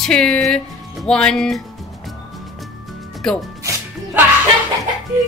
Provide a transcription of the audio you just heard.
2, 1, go.